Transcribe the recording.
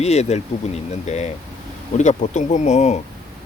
주의해야 될 부분이 있는데, 우리가 보통 보면